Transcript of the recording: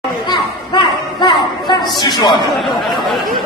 Vai, vai, vai, vai. Se joga.